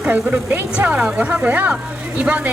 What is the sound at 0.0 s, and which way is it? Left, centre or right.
Speech, right.